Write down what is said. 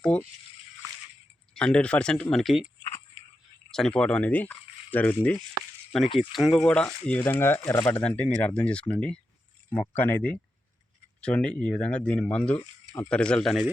100% మనకి చనిపోవడం అనేది జరుగుతుంది. మనకి తుంగ కూడా ఈ విధంగా ఎర్రబడ్డదంటే మీరు అర్థం చేసుకునండి. మొక్క అనేది చూడండి ఈ విధంగా దీని మందు అంత రిజల్ట్ అనేది.